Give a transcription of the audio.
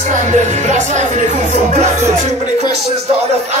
Standard, but that's life when you come from Bradford. Too many questions, not enough.